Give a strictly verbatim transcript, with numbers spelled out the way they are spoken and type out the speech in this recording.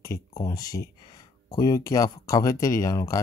結婚し、小雪はカフェテリアの会。